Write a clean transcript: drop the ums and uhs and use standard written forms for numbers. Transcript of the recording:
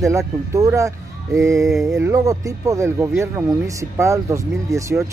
De la Cultura, el logotipo del gobierno municipal 2018.